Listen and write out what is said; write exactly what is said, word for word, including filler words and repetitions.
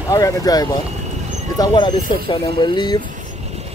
All right, my driver. It's a one of the section and we leave.